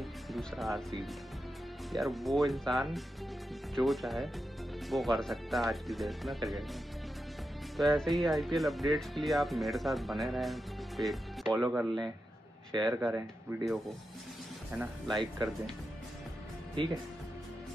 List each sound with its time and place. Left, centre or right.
0.0 s speech: centre
7.7 s speech: centre